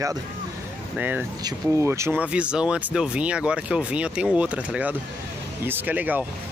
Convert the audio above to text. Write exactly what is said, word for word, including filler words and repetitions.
Ligado? Né? Tipo, eu tinha uma visão antes de eu vir, agora que eu vim eu tenho outra, tá ligado? Isso que é legal.